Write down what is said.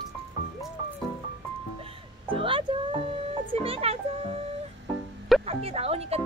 좋아 좋아, 집에 가자. 밖에 나오니까.